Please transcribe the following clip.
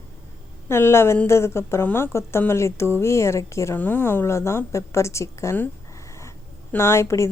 நல்லா வெந்ததுக்கப்புறமா கொத்தமல்லி தூவி இறக்கிடணும். அவ்வளோதான் பெப்பர் சிக்கன். நான் இப்படி.